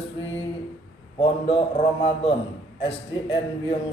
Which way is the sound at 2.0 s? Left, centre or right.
Left.